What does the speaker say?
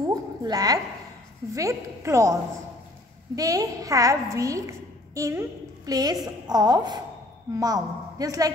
Legs with claws. They have beaks in place of mouth. Just like.